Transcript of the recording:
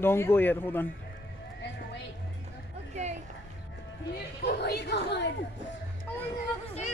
Don't go yet. Hold on. Okay. Oh my God. Oh my God.